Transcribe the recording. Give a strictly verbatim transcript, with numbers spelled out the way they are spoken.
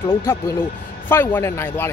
တစ်လုံးထပ်သွင်းလို့ ငါး တစ်နဲ့နိုင်သွားတယ်။